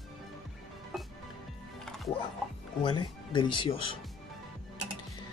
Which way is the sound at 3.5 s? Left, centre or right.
Left.